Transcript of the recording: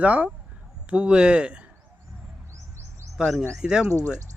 தான் பூவு பாருங்கள், இதான் பூவு.